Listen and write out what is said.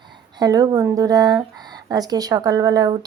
Hello বন্ধুরা, আজকে সকালবেলা উঠে।